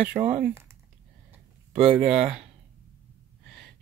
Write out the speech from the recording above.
On, but.